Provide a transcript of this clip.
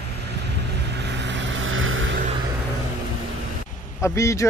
अभी जो